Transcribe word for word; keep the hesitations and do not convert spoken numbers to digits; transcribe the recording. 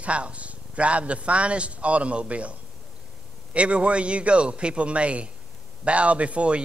House, drive the finest automobile. Everywhere you go, people may bow before you.